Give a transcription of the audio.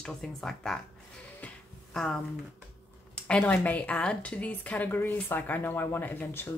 Or things like that. And I may add to these categories. Like I know I want to eventually